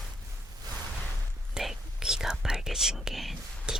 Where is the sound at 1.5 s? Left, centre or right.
Centre.